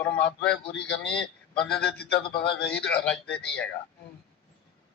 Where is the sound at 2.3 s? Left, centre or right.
Left.